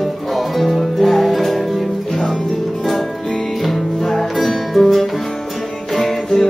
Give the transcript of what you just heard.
อ่อนแอกับคำว่าเปลี่ยนแปลง ที่จะ